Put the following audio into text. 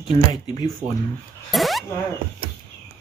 กินได้ติพี่ฝน ได้